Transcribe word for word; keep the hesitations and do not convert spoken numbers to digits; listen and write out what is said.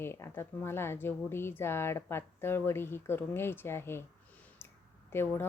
आता तुम्हाला जेवढी जाड पातळ वडी ही करून घ्यायची आहे तेवढं.